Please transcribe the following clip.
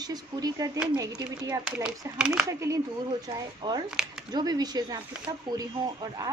विशेष पूरी कर दें, नेगेटिविटी आपकी लाइफ से हमेशा के लिए दूर हो जाए और जो भी विशेष हैं आपकी सब पूरी हों और आप।